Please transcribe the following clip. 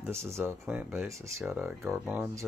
This is a plant-based. It's got a garbanzo.